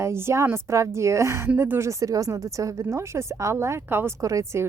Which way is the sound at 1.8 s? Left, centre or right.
Right.